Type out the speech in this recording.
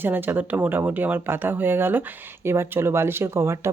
বিছানা চাদরটা মোটামুটি আমার পাতা হয়ে গেল। এবার চলো বালিশের কভারটা।